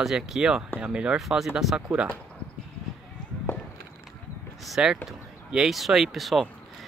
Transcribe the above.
Fase aqui, ó, é a melhor fase da Sakura. Certo? E é isso aí, pessoal.